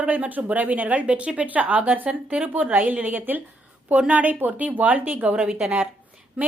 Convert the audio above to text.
மற்றும் உறவினர்கள் வெற்றி பெற்ற ஆகர்சன் திருப்பூர் ரயில் நிலையத்தில் பொன்னாடை போர்த்தி வாழ்த்தி கௌரவித்தனர்.